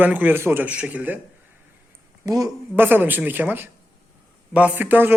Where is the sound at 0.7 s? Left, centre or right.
Centre.